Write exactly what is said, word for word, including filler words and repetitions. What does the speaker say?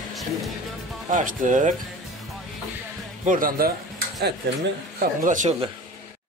Açtık. Buradan da ettim mi kapımız açıldı.